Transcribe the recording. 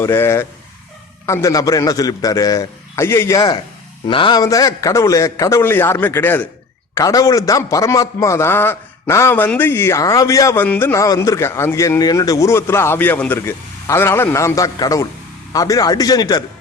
அவரு அந்த நபர் என்ன சொல்லிவிட்டாரு, ஐயா நான் வந்து கடவுள், கடவுள் யாருமே கிடையாது, கடவுள் தான் பரமாத்மா தான். நான் வந்து ஆவியா வந்து நான் வந்திருக்கேன், அந்த என்னுடைய உருவத்தில் ஆவியா வந்திருக்கு, அதனால நான் தான் கடவுள் அப்படின்னு அடி செஞ்சிட்டாரு.